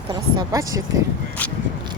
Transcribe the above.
Краса, бачите?